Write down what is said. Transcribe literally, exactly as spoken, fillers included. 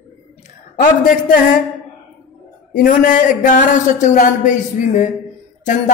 अब देखते हैं, इन्होंने ग्यारह सौ चौरानवे ईस्वी में चंदा।